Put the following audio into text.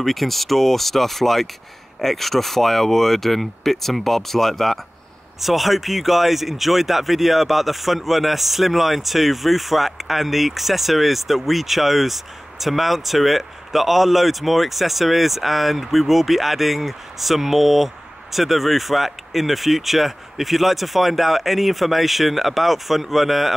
We can store stuff like extra firewood and bits and bobs like that. So I hope you guys enjoyed that video about the Frontrunner Slimline 2 roof rack and the accessories that we chose to mount to it. There are loads more accessories and we will be adding some more to the roof rack in the future. If you'd like to find out any information about Frontrunner